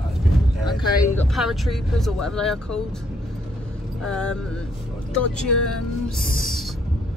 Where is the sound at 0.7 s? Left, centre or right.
Centre.